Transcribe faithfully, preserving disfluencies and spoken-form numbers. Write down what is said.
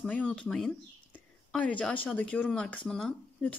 Unutmayın. Ayrıca aşağıdaki yorumlar kısmına lütfen.